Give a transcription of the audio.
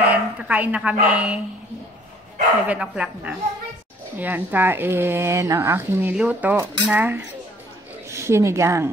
Kakain na kami. 7 o'clock na. Ayan, kain ang aking niluto na sinigang.